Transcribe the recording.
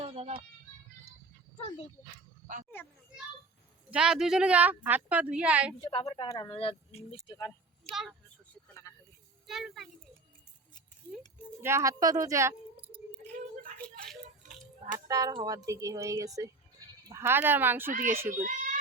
যা দুজনে যা, হাত পা ধুয়ে আয়। যা হাত পা ধো যা। ভাতটা আর হওয়ার দিকে হয়ে গেছে, ভাত আর মাংস দিয়ে শুধু।